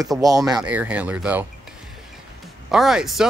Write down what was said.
With the wall mount air handler though. All right, so